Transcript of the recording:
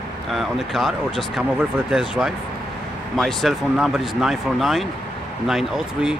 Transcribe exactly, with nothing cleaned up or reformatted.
uh, on the car or just come over for a test drive. My cell phone number is nine four nine, nine oh three,